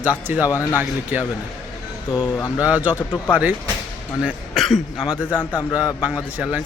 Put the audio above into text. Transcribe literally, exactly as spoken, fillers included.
যাচ্ছি যাবানে না গেলে কী হবে না। তো আমরা যতটুকু পারি মানে আমাদের জানতে আমরা বাংলাদেশ এয়ারলাইন্স।